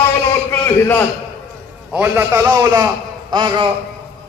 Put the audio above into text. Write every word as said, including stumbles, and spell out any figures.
ولا ورکړو هلال، او الله تعالی ولا هغه.